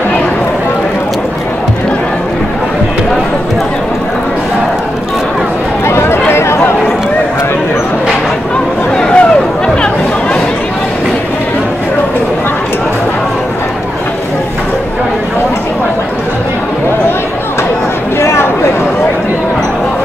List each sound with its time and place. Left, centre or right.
5.9 s run: left
6.3 s chatter: left
8.9 s a sound: centre